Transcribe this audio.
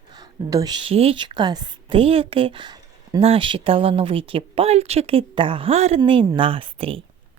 Дощечка, стеки, наші талановиті пальчики та гарний настрій.